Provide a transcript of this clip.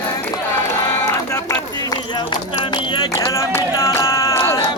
அந்த பத்தினிய உத்தமிய கிளம்பிட்டாளா.